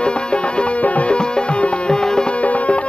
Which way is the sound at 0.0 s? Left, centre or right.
Left.